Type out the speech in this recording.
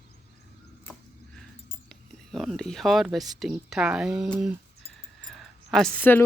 ఇదిగోండి harvesting time. అస్సలు.